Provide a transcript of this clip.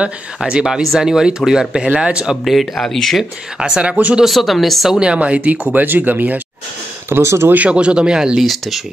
આજે 22 જાન્યુઆરી, થોડી વાર પહેલાં જ અપડેટ આવી છે. આશા રાખું છું દોસ્તો, તમને સૌને આ માહિતી ખૂબ જ ગમી હશે. તો દોસ્તો, જોઈ શકો છો તમે, આ લિસ્ટ છે.